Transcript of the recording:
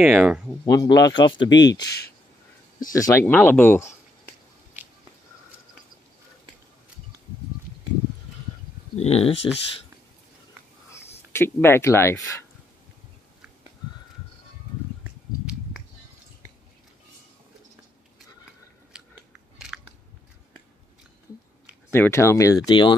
Here, one block off the beach. This is like Malibu. Yeah, this is kickback life. They were telling me that the